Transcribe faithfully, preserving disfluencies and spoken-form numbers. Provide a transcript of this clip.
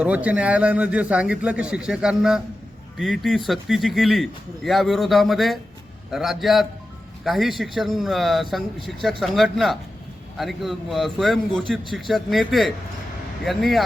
सर्वोच्च न्यायालयानं जे सांगितलं की शिक्षकांना T E T सक्तीची केली, या विरोधामध्ये राज्यात काही शिक्षण अ, सं शिक्षक संघटना आणि क- स्वयंघोषित शिक्षक नेते यांनी.